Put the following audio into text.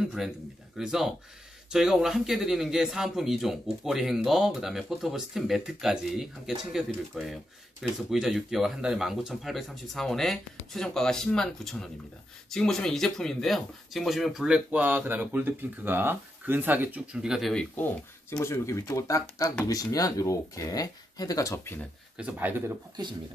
브랜드입니다. 그래서 저희가 오늘 함께 드리는 게 사은품 2종, 옷걸이 행거, 그 다음에 portable 스팀 매트까지 함께 챙겨드릴 거예요. 그래서 무이자 6개월 한 달에 19,834원에 최저가가 109,000원입니다. 지금 보시면 이 제품인데요. 지금 보시면 블랙과 그 다음에 골드 핑크가 근사하게 쭉 준비가 되어 있고, 지금 보시면 이렇게 위쪽을 딱딱 누르시면 이렇게 헤드가 접히는, 그래서 말 그대로 포켓입니다.